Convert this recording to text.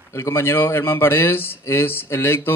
El compañero Herman Paredes es electo.